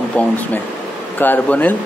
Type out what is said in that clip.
Compounds में, carbonyl.